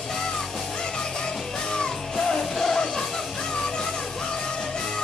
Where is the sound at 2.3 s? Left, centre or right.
Centre.